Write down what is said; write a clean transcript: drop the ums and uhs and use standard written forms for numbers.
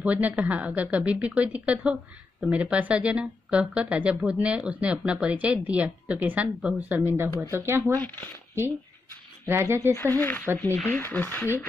भोज ने कहा, अगर कभी भी कोई दिक्कत हो तो मेरे पास आ जाना। कहकर राजा भोज ने उसने अपना परिचय दिया तो किसान बहुत शर्मिंदा हुआ। तो क्या हुआ कि राजा जैसा है, पत्नी भी उसकी।